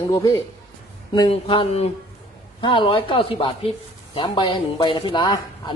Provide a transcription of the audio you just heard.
ดูพี่ 1,590 บาทพี่แถมใบให้หนึ่งใบนะพี่นะอัน